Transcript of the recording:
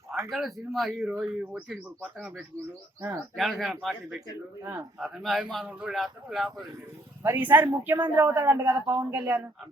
Pawan Kalyan cinema hero ఈ వచ్చి ఇప్పుడు కొత్తగా పెట్టుకుండు, జనసేన పార్టీ పెట్టిండు. అతని మీద అభిమానం ఉండు, లేకపోతే లేకపోతే లేదు. మరి ఈసారి ముఖ్యమంత్రి అవుతాడంట కదా పవన్ కళ్యాణ్.